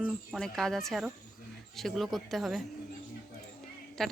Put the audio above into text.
অনেক কাজ আছে আরও, সেগুলো করতে হবে। টাটা।